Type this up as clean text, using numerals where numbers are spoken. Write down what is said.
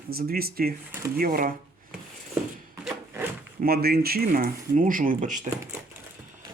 За 200 євро Made in China, ну ж вибачте.